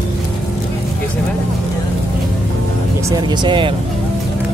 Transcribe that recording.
Geser aja. Geser, geser.